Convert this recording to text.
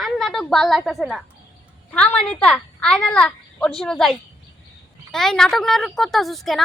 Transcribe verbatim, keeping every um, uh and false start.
আর নাটক ভাল লাগতাছে না। থাম আনিতা, আয়নালা অডিশনে যাই। এই নাটক নাটক করতাছিস কেন?